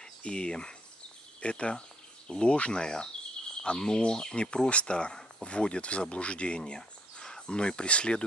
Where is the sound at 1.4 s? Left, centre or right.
Left.